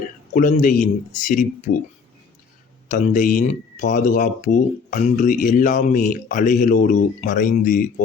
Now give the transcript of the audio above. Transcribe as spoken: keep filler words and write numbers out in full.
குழந்தையின் சிரிப்பு, தந்தையின் பாதுகாப்பு அன்று எல்லாமே அலைகளோடு மறைந்து.